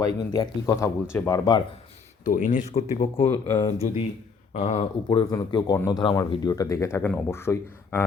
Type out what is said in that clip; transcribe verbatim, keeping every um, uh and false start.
কিন্তু একই কথা বলছে বারবার। তো এনএস কর্তৃপক্ষ যদি উপরের কোনো কেউ কর্ণধার আমার ভিডিওটা দেখে থাকেন, অবশ্যই।